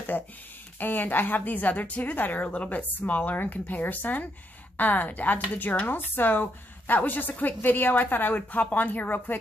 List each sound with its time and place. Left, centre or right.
0.7 s speech: left